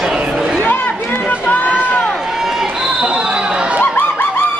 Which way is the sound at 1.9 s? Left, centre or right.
Left.